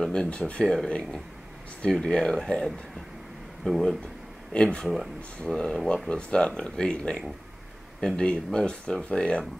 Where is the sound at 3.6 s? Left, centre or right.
Centre.